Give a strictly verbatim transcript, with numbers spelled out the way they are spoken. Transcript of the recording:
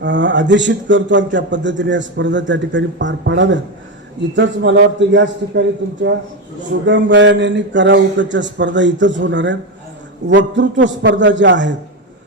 आदेशित करतो आणि त्या पद्धतीने या स्पर्धा त्या ठिकाणी पार पाडाव्यात. इथंच मला वाटतं याच ठिकाणी तुमच्या सुगम गायन आणि कराओकेच्या स्पर्धा इथंच होणार आहेत. वक्तृत्व स्पर्धा ज्या आहेत.